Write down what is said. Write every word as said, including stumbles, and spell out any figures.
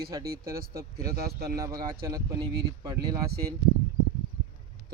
साठी इतरस्त फिरत असताना बघा अचानकपणे विहिरीत पडलेला असेल.